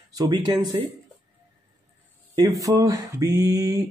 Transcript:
So we can say if B